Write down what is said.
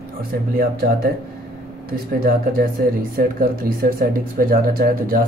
और सिंपली आप चाहते हैं तो इस पर जाकर जैसे रीसेट सेटिंग्स पे जाना चाहे तो जा।